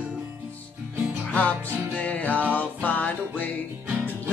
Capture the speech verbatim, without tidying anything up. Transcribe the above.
Perhaps someday I'll find a way to